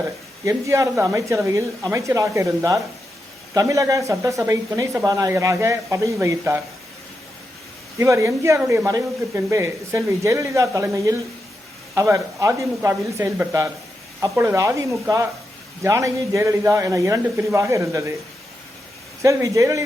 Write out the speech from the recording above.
எம்ஜிஆர் அமைச்சரவையில் அமைச்சராக இருந்தார். தமிழக சட்டசபை துணை சபாநாயகராக பதவி வகித்தார். இவர் எம்ஜிஆருடைய மறைவுக்கு பின்பு செல்வி ஜெயலலிதா தலைமையில் அவர் அதிமுகவில் செயல்பட்டார். அப்பொழுது அதிமுக ஜானகி ஜெயலலிதா என இரண்டு பிரிவாக இருந்தது. செல்வி ஜெயலலிதா.